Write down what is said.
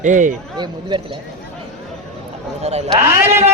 ఏ ముద్దు పెడతలే.